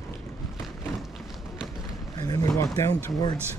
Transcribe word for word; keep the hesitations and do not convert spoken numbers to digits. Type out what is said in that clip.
And then we walk down towards